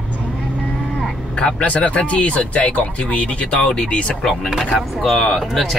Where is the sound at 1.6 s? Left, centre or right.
Left.